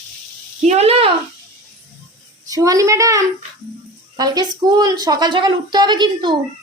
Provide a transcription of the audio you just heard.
কি হলো সুহানি ম্যাডাম? কালকে স্কুল, সকাল সকাল উঠতে হবে কিন্তু।